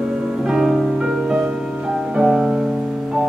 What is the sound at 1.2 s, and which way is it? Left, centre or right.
Music, centre.